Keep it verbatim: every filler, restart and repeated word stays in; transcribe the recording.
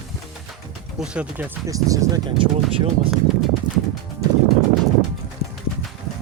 Bu sırada gerçekleştireceğiz derken çoğul bir şey olmasın.